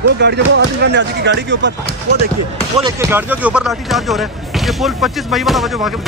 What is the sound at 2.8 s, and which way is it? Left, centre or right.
Speech, centre.